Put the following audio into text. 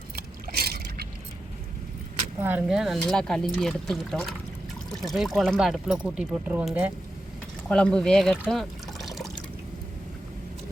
பாருங்கள், நல்லா கழுவி எடுத்துக்கிட்டோம். இப்போ போய் குழம்பு அடுப்பில் கூட்டி போட்டுருவோங்க. குழம்பு வேகட்டும்.